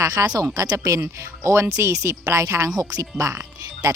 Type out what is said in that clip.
ค่าส่งก็จะเป็นโอน 40 ปลายทาง 60 บาท แต่